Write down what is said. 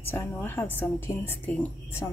So I know I have some